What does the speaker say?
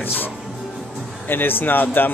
As well. And it's not that.